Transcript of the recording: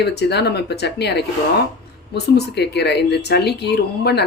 வச்சு தான் நம்ம இப்போ சட்னி அரைக்க போகிறோம். முசுமுசுக்கை கீரை இந்த சளிக்கு ரொம்ப